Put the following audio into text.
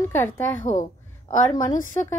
करता हो और मनुष्य का।